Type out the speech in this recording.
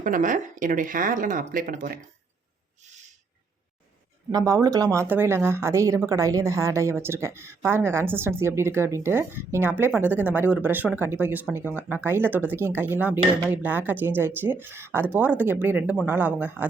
இப்போ நம்ம என்னுடைய ஹேரில் நான் அப்ளை பண்ண போகிறேன். நான் பவுலுக்கெல்லாம் மாற்றவே இல்லைங்க. அதே இரும்பு கடாயிலே இந்த ஹேர் டையை வச்சுருக்கேன். பாருங்கள் கன்சிஸ்டன்சி எப்படி இருக்குது அப்படின்ட்டு. நீங்கள் அப்ளை பண்ணுறதுக்கு இந்த மாதிரி ஒரு ப்ரஷ் ஒன்று கண்டிப்பாக யூஸ் பண்ணிக்கோங்க. நான் கையில் தொட்டதுக்கு என் கையெல்லாம் அப்படியே ஒரு மாதிரி பிளாக்காக சேஞ்ச் ஆயிடுச்சு. அது போகிறதுக்கு எப்படியும் 2-3 நாள் ஆகுங்க. அது.